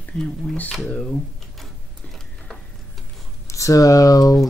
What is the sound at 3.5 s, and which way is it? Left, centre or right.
Speech, left.